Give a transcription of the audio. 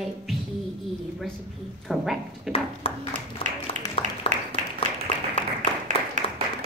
P-E, recipe. Correct. Good job.